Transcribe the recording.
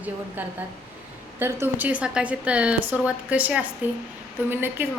जेवण करतात. तर तुमची सकाळची सुरुवात कशी असते तुम्ही नक्कीच.